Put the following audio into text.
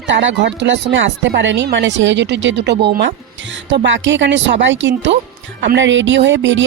তারা ঘর তোলার সময় আসতে পারেনি, মানে সেজেটুর যে দুটো বৌমা। তো বাকি এখানে সবাই কিন্তু আমরা রেডি হয়ে বেরিয়ে।